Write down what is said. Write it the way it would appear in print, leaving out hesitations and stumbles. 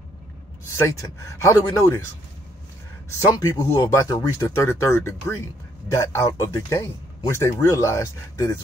Satan. How do we know this? Some people who are about to reach the 33rd degree got out of the game once they realized that it's